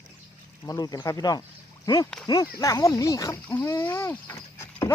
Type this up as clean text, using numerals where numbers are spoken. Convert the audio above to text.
มาลุ้นกันครับพี่น้อง หือ หือ หน้ามนต์นี่ครับ อื้อหือ